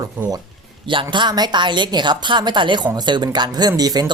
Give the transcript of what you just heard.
โหดๆอย่างท่าไม้ตายเล็กเนี่ยครับท่าไม้ตายเล็กของเซลเป็นการเพิ่ม defense.